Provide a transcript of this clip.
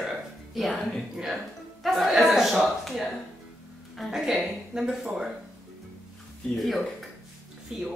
Yeah. Okay. Yeah. That's like as a shot. Yeah. Okay, number 4. Fiók. Fiók.